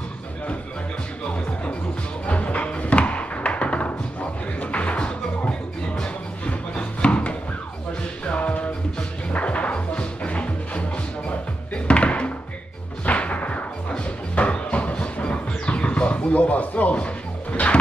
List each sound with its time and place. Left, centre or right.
2.2 s thunk: left
4.6 s music: left